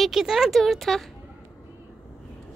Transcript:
ये कितना दूर था?